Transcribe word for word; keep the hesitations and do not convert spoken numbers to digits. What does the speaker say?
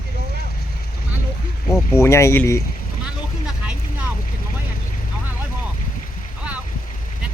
ประมาณโลครึ่ง โอ้ปูใหญ่อีหลี ประมาณโลครึ่งนะขายจริงอ่ะหกเจ็ดร้อยอ่ะเอาห้าร้อยพอ เอาเอา